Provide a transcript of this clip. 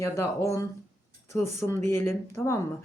Ya da 10 tılsım diyelim, tamam mı?